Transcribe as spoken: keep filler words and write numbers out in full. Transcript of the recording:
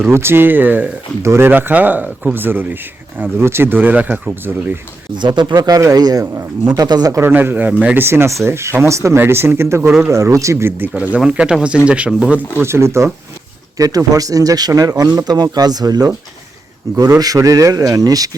রুচি আহ, ধরে রাখা খুব জরুরি, আহ, রুচি ধরে রাখা খুব জরুরি। যত প্রকার এই আহ, মোটা তাজাকরণের মেডিসিন আছে, সমস্ত মেডিসিন কিন্তু গরুর আহ, রুচি বৃদ্ধি করে। যেমন ক্যাটাফস ইঞ্জেকশন বহুত প্রচলিত। কেটোফর্স ইঞ্জেকশনের অন্যতম কাজ হইল গরুর শরীরের আহ, নিষ্ক্রিয়।